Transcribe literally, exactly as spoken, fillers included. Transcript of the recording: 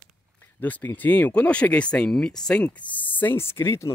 Dos pintinhos, quando eu cheguei cem, cem, cem inscritos no